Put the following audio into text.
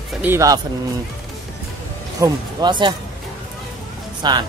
Sẽ đi vào phần thùng các bác xem. Sàn.